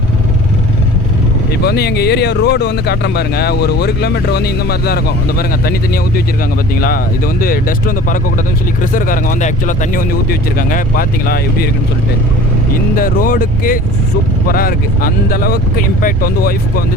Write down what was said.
இப்போ வந்து எங்கள் ஏரியா ரோடு வந்து காட்டுறேன் பாருங்க. ஒரு கிலோமீட்டர் வந்து இந்த மாதிரி தான் இருக்கும். அந்த பாருங்க, தண்ணி தண்ணியாக ஊற்றி வச்சிருக்காங்க பார்த்தீங்களா. இது வந்து டஸ்ட் வந்து பறக்கக்கூடாதுன்னு சொல்லி கிறிஸ்டர்காரங்க வந்து ஆக்சுவலாக தண்ணி வந்து ஊற்றி வச்சிருக்காங்க. பார்த்தீங்களா எப்படி இருக்குன்னு சொல்லிட்டு. இந்த ரோடுக்கு சூப்பராக இருக்குது. அந்த அளவுக்கு இம்பேக்ட் வந்து ஒய்ஃப்க்கு வந்து.